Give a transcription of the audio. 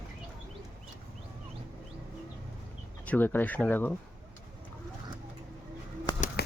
চোখের কালেকশন দেখো।